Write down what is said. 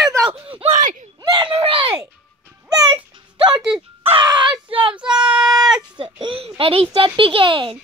About my memory! Let's start this awesome sauce! Ready, set, begin.